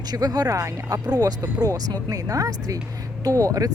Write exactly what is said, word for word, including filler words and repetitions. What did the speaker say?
Чи вигорання, а просто про смутний настрій, то.